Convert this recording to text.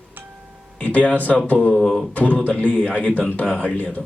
ಇತಿಹಾಸ ಪೂರ್ವದಲ್ಲಿ ಆಗಿದ್ದಂಥ ಹಳ್ಳಿ ಅದು.